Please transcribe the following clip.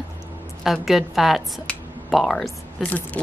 of GoodFatz bars. This is